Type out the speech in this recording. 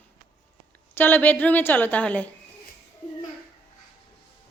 চলো বেডরুমে চলো তাহলে।